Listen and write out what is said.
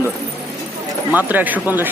মাত্র 150।